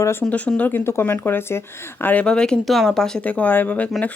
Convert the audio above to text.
ওরা সুন্দর সুন্দর কিন্তু কমেন্ট করেছে। আর এভাবে কিন্তু আমার পাশে থেকো, আর এভাবে মানে।